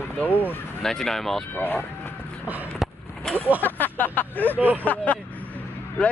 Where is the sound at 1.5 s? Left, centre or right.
Left.